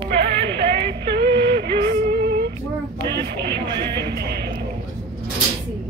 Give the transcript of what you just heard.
Birthday to you. Let's see.